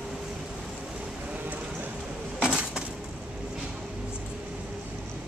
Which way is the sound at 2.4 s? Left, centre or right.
Centre.